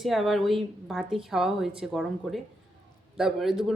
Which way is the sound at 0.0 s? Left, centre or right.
Centre.